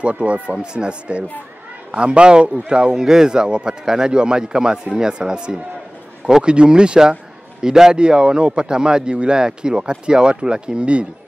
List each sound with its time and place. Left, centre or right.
0.0 s a man's voice: right